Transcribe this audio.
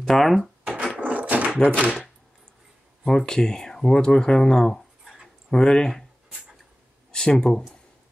Turn. That's it. Okay, what we have now? Very simple.